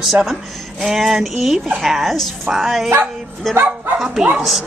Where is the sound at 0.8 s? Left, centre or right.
Centre.